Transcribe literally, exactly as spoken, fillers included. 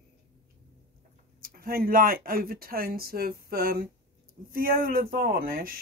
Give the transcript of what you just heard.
Very light overtones of um, viola varnish.